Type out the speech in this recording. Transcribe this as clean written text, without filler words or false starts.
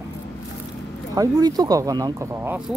ハイブリッドカーかなんかか。そう。